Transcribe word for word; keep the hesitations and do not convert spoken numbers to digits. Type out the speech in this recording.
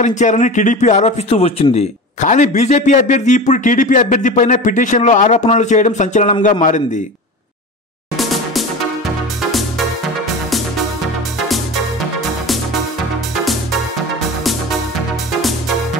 తిరస్కరించారని TDP ఆరోపిస్తూ వచ్చింది. కానీ బీజేపీ అభ్యర్థి ఇప్పుడు టీడీపీ అభ్యర్థిపైన పిటిషన్లో ఆరోపణలు చేయడం సంచలనంగా మారింది.